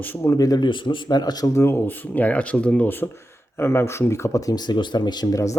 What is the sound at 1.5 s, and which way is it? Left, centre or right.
Speech, left.